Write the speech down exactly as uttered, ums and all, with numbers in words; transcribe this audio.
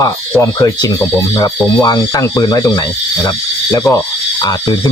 ความเคยชินของผมนะครับ ผมวางตั้งปืนไว้ตรงไหนนะครับ แล้วก็อ่าตื่นขึ้น